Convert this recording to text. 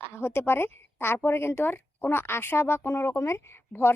হতে পারে, তারপরে কিন্তু আর কোনো আশা বা কোনো রকমের ভরসা।